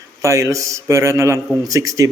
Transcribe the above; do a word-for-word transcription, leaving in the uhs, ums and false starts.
Tiles, pwera na lang kung sixty.